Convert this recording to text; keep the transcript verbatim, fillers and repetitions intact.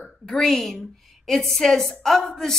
Green, it says, of the